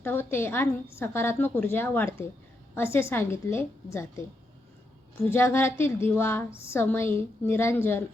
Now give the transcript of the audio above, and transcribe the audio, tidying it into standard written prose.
होते आणि सकारात्मक ऊर्जा वाढते असे सांगितले जाते. पूजाघरातील दिवा, समई, निरांजन.